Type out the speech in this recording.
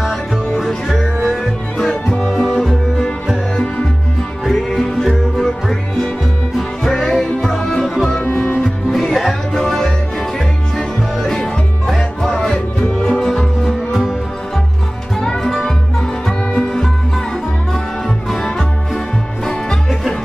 I'd go to church with Mother and Dad. The preacher would preach straight from the book. He had no education, but he had what it took.